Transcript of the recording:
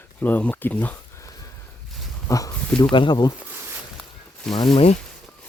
ลอยออกมากินเนาะ อ่ะไปดูกันครับผม หมานไหม